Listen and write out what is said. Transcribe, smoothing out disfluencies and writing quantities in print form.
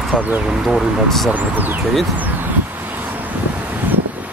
طبيعي مدورين بهذا الزرب هذا اللي كاين.